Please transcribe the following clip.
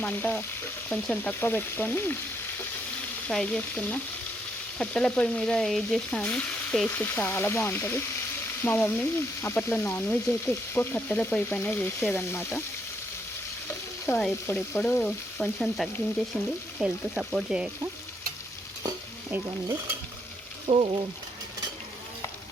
మంట కొంచెం తక్కువ పెట్టుకొని ఫ్రై చేస్తున్నా. కట్టెల పొయ్యి మీద ఏది చేసినా కానీ టేస్ట్ చాలా బాగుంటుంది. మా మమ్మీ అప్పట్లో నాన్ వెజ్ అయితే ఎక్కువ కట్టెల పొయ్యి పైన చేసేదన్నమాట. సో ఇప్పుడిప్పుడు కొంచెం తగ్గించేసింది, హెల్త్ సపోర్ట్ చేయక. ఇగోండి. ఓ.